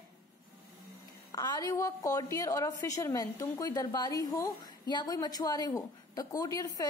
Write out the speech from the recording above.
Are you a courtier or a fisherman? तुम कोई दरबारी हो या कोई मछुआरे हो? The courtier.